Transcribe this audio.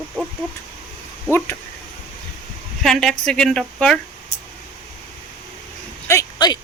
উঠ উঠ উঠ, ফ্যানটা এক সেকেন্ড অফ কর। এই এই।